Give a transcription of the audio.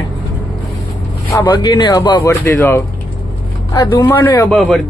આ બગીને હબા ભરી દીધો, આ ધુમાનો હબા ભરી.